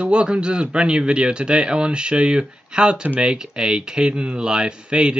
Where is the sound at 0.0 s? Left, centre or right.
Right.